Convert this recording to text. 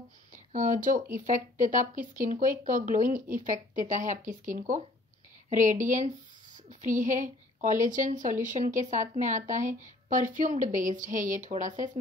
जो इफ़ेक्ट देता है आपकी स्किन को, एक ग्लोइंग इफ़ेक्ट देता है आपकी स्किन को। रेडियंस फ्री है, कोलेजन सॉल्यूशन के साथ में आता है, परफ्यूम्ड बेस्ड है ये थोड़ा सा। इसमें।